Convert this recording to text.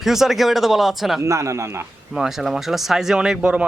Future কি এটা তো বলা যাচ্ছে না। না না না না। মাশাআল্লাহ মাশাআল্লাহ, সাইজে অনেক বড়।